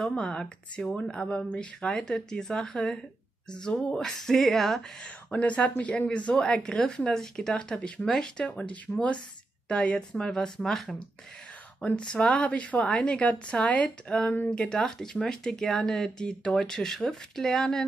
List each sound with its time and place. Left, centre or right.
0.1 s speech: centre
5.0 s speech: left; by 11.0 s centre
11.8 s speech: centre
14.3 s speech: left
14.6 s speech: centre